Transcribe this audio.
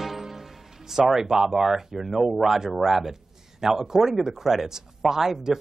Sorry, Babar, you're no Roger Rabbit. Now, according to the credits, 5 different